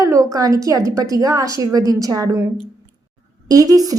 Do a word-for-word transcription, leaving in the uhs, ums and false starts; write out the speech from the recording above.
లోకానికి అధిపతిగా ఆశీర్వదించాడు. ఇది.